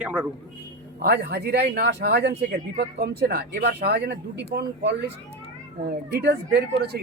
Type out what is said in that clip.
আমরা রুখব। আজ হাজিরায় না শাহজাহান শেখের বিপদ কমছে না। এবার শাহজাহানের দুটি phone call list details বের করেছে।